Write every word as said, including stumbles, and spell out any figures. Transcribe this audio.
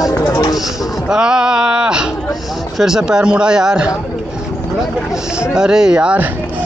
आ, फिर से पैर मुड़ा यार, अरे यार।